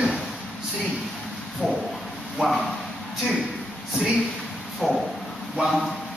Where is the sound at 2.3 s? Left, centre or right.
Centre.